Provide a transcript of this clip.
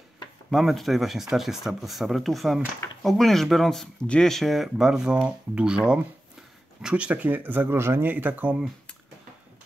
Mamy tutaj właśnie starcie z Sabrethoothem. Ogólnie rzecz biorąc, dzieje się bardzo dużo. Czuć takie zagrożenie i taką.